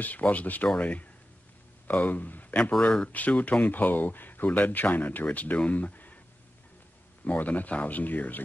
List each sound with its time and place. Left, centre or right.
0.0 s speech: left
2.8 s speech: centre
3.1 s speech: left
7.2 s speech: left